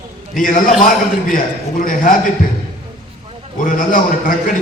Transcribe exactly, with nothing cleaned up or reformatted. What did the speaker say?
நீங்க நல்ல மார்க் எடுத்திருப்பீங்க. உங்களுடைய ஹேபிட் ஒரு நல்ல ஒரு ட்ரக்.